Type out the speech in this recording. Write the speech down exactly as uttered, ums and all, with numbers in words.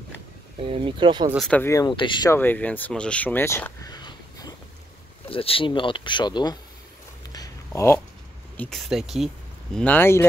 Mikrofon zostawiłem u teściowej, więc może szumieć. Zacznijmy od przodu. O, X T ki najlepsze.